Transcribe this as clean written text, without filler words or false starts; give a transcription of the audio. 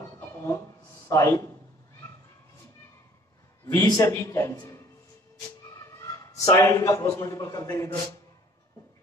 Upon sine v से we cancel, sign का cross multiple कर देंगे इधर।